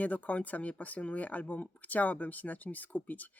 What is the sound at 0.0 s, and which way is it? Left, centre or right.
Speech, left.